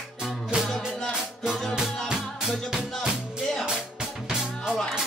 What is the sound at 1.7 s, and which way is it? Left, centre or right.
Music, centre.